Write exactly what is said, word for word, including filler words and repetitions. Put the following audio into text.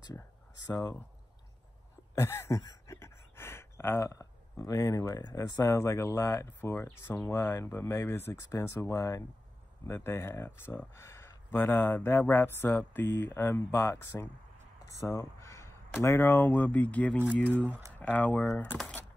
So, I, anyway, that sounds like a lot for some wine, but maybe it's expensive wine that they have. So, but uh, that wraps up the unboxing. So later on, we'll be giving you our